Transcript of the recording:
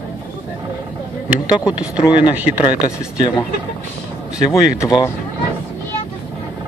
Ну так вот устроена хитро эта система. Всего их два.